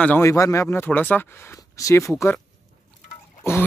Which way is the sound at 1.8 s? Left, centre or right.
Left.